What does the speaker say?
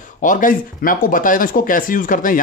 और गाइज मैं आपको बता देता हूँ इसको कैसे यूज करते हैं।